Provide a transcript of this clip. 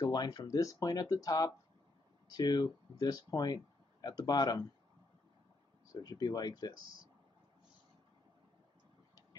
A line from this point at the top to this point at the bottom. So it should be like this.